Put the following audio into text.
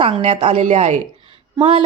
सांगण्यात आलेले आहे.